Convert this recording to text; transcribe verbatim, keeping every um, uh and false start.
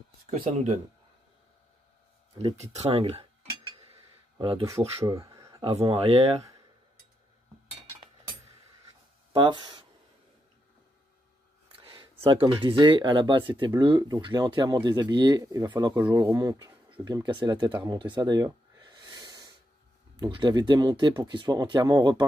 Ce que ça nous donne. Les petites tringles, voilà, de fourche avant-arrière. Paf. Ça, comme je disais, à la base c'était bleu, donc je l'ai entièrement déshabillé. Il va falloir que je le remonte. Je vais bien me casser la tête à remonter ça d'ailleurs. Donc je l'avais démonté pour qu'il soit entièrement repeint.